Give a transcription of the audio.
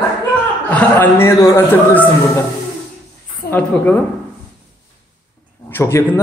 Anneye doğru atabilirsin buradan. At bakalım. Çok yakından.